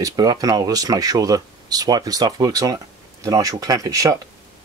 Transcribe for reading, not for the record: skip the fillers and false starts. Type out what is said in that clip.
Let's boot up and I'll just make sure the swipe and stuff works on it. Then I shall clamp it shut.